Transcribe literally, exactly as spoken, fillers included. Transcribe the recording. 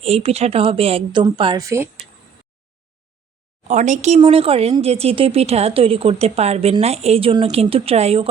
এই পিঠাটা হবে একদম পারফেক্ট। অনেকেই মনে করেন যে চিতই পিঠা তৈরি করতে পারবেন না, এই জন্য কিন্তু ট্রাইও।